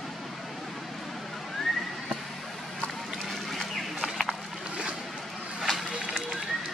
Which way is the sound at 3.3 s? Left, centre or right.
Centre.